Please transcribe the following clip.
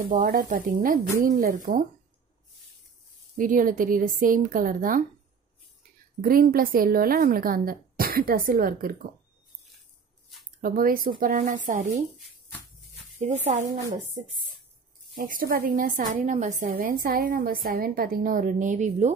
Border பார்த்தீங்கன்னா க்ரீனில் இருக்கும். வீடியோவில் தெரிகிற சேம் கலர் தான். க்ரீன் ப்ளஸ் எல்லோவில் நம்மளுக்கு அந்த டசில் ஒர்க் இருக்கும். ரொம்பவே சூப்பரான சாரீ இது. Saree number 6. Next பார்த்தீங்கன்னா saree number 7. Saree number 7 பார்த்தீங்கன்னா ஒரு நேவி ப்ளூ.